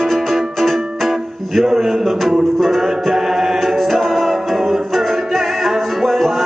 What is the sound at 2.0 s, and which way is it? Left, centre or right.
Speech, centre.